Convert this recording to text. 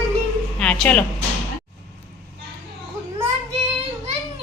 हां, चलो. Good morning.